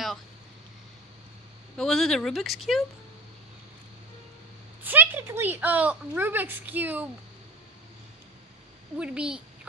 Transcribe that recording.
But was it a Rubik's Cube? Technically, a Rubik's Cube would be